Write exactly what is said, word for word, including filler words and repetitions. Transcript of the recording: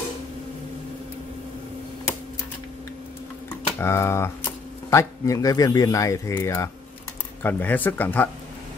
À, tách những cái viên pin này thì cần phải hết sức cẩn thận.